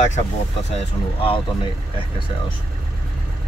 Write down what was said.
8 vuotta seisonut auto, niin ehkä se olisi.